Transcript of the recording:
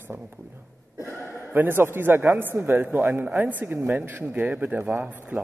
Und Brüder. Wenn es auf dieser ganzen Welt nur einen einzigen Menschen gäbe, der wahrhaft glaubt,